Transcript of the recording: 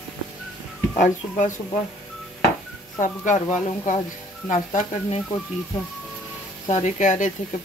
आज सुबह सुबह सब घर वालों का आज नाश्ता करने को जी था। सारे कह रहे थे कि।